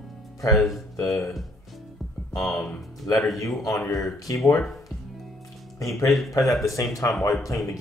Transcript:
Press the letter U on your keyboard, and you press at the same time while you're playing the